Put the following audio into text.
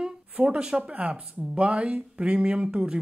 Photoshop apps, buy premium to